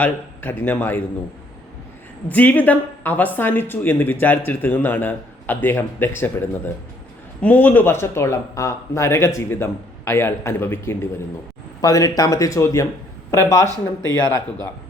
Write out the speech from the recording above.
കഠിനമായിരുന്നു. ജീവിതം അവസാനിച്ചു എന്ന് വിചാരിച്ചിടത്ത് നിന്നാണ് അദ്ദേഹം രക്ഷപ്പെടുന്നത്. 3 വർഷത്തോളം ആ നരക ജീവിതം അയാൾ അനുഭവിക്കേണ്ടി വരുന്നു. 18-ാമത്തെ ചോദ്യം, പ്രഭാഷണം തയ്യാറാക്കുക.